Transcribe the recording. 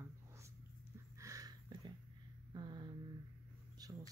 Okay. So we'll